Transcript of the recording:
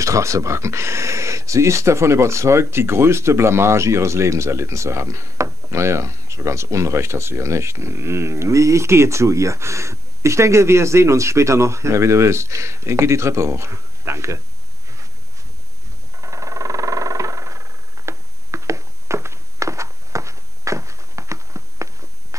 Straße wagen. Sie ist davon überzeugt, die größte Blamage ihres Lebens erlitten zu haben. Naja, so ganz Unrecht hat sie ja nicht. Ich gehe zu ihr. Ich denke, wir sehen uns später noch. Ja, wie du willst. Geh die Treppe hoch. Danke.